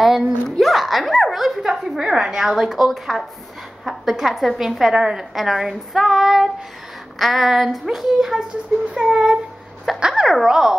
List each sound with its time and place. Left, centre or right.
0.0 s a woman's voice: centre
10.2 s speech: centre